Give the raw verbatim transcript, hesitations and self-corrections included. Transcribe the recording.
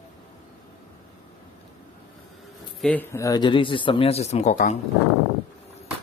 Oke, eh, jadi sistemnya sistem kokang.